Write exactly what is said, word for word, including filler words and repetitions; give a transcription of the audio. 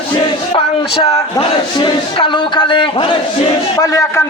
Pangsha, Kalukhali, Baliakandi.